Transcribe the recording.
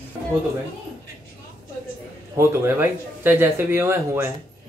हो तो गए, हो तो गए भाई, चाहे जैसे भी हुए हुए हैं।